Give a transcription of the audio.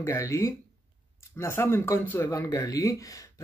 Na samym końcu Ewangelii,